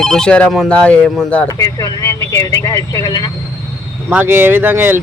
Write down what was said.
సిగ్గుశరం ఉందా ఏముందా? పేరు సోను, నేను మీకు ఏ విధంగా హెల్ప్ చేయగలను? మాకు ఏ విధంగా హెల్ప్?